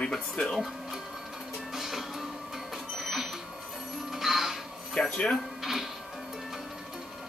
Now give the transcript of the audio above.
But still. Gotcha.